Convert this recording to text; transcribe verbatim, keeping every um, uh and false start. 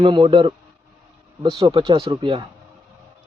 Minimum order બસો પચાસ રૂપિયા.